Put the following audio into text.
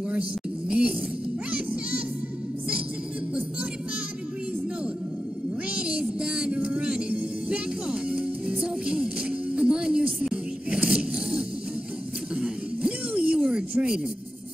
Worse than me. Precious! Central was 45 degrees north. Reddy's done running. Back off. It's okay. I'm on your side. I knew you were a traitor.